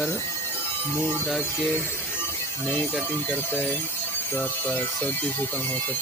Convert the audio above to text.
मुंह ढक के नहीं कटिंग करते हैं तो आपका सर्दी जुकाम हो सकता।